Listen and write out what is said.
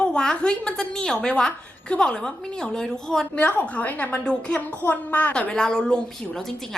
วะเฮ้ยมันจะเหนียวไหมวะ คือบอกเลยว่าไม่เหนียวเลยทุกคน เนื้อของเขาเองเนี่ยมันดูเข้มข้นมาก แต่เวลาเราลงผิวแล้วจริงๆอะ